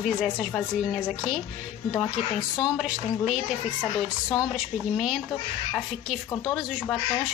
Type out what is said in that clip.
Essas vasilhinhas aqui. Então aqui tem sombras, tem glitter, fixador de sombras, pigmento. Aqui ficam todos os batons.